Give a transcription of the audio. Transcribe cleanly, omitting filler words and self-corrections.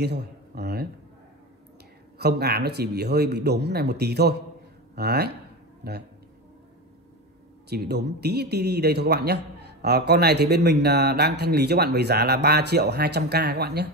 Thôi. Đấy. Không ám, nó chỉ bị hơi bị đốm này một tí thôi. Đấy. Đấy. Chỉ bị đốm tí tí đi đây thôi các bạn nhé. Con này thì bên mình đang thanh lý cho bạn với giá là 3.200.000 các bạn nhé.